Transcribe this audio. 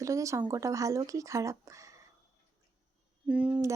যে শঙ্খটা ভালো কি খারাপ।